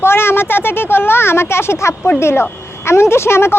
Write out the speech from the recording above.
পরে আমার চাচা কি করলো, আমাকে আসি থাপ্পড় দিল, এমনকি সে আমাকে।